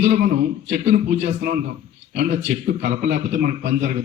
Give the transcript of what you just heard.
ఇందులో మనం చెట్టును పూజ చేస్తున్నాం అంటాం. ఏమంటే చెట్టు కలప లేకపోతే మనకు పని జరగదు.